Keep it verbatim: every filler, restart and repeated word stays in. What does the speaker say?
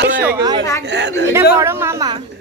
এটা বড় মামা।